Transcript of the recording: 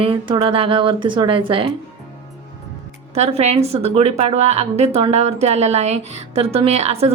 थोडा धागावरती सोडायचा आहे. तर फ्रेंड्स, गुढीपाडवा अगदी तोंडावरती आलेला आहे, तर तुम्ही असंच.